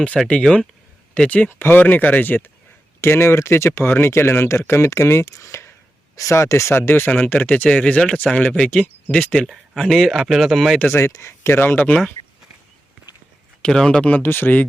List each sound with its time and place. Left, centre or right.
0.4 s speech: centre
1.1 s speech: left
1.5 s speech: left
3.0 s speech: left
7.3 s speech: left
9.5 s speech: centre
10.8 s speech: left
13.6 s speech: centre
14.0 s speech: left